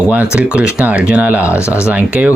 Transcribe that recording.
भगवान श्रीकृष्ण अर्जुनाला सांख्ययोग.